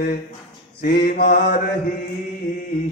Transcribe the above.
सीमा रही।